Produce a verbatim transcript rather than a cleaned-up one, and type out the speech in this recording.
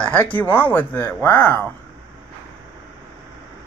Heck you want with it. Wow.